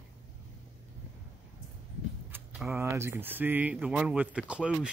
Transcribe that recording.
As you can see, the one with the closed